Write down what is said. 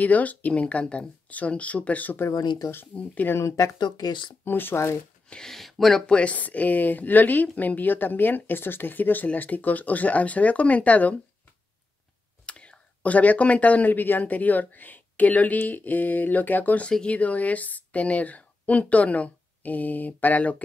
Y me encantan, son súper, súper bonitos, tienen un tacto que es muy suave. Bueno, pues Loli me envió también estos tejidos elásticos. Os había comentado en el vídeo anterior que Loli lo que ha conseguido es tener un tono para lo que